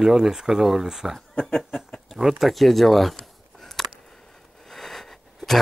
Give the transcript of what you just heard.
Зеленый, сказала лиса. Вот такие дела.